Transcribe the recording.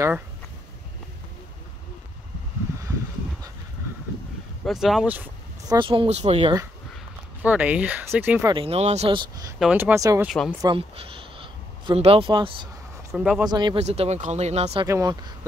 But that was first one was for year 30, 1630. No line service, no enterprise service from Belfast on the to Dublin Colony, and that second one.